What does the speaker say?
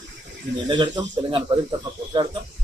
దీన్ని ఎండగడతాం, తెలంగాణ ప్రజల తరఫున కొట్లాడతాం.